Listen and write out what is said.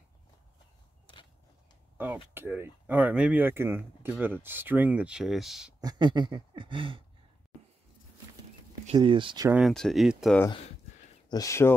Okay. Alright, maybe I can give it a string to chase. Kitty is trying to eat the shell.